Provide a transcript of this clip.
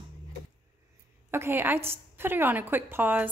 Okay, I put it on a quick pause.